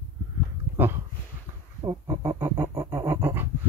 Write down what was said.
O. O, o, o, o, o, o, o, o.